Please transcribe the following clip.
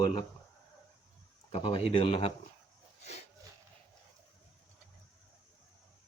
ครับ กลับเข้าไปที่เดิมนะครับ